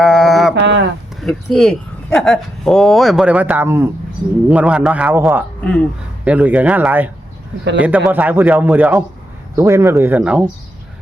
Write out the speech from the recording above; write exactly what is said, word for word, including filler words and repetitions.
บ ค่ะ FC โอ้ยบ่ได้มาตามงวดว่าหันเนาะหาบ่พ่อ อืม แม่ลุยกับงานหลาย เห็นแต่บ่สายผู้เดียวมือเดียวเอ้าคือบ่เห็นแม่ลุยซั่นเอ้า